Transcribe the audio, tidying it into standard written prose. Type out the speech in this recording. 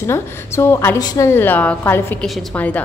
So additional qualifications மாதிரி தான்.